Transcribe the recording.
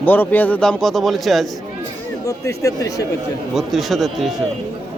বড় পেঁয়াজের দাম কত বলেছে আজ? 32-3300 করছে। 3200 3300।